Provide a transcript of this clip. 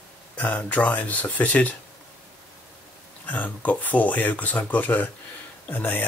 Drives are fitted. I've got four here because I've got an